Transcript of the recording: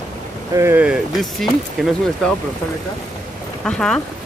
DC, que no es un estado, pero sale acá. Ajá.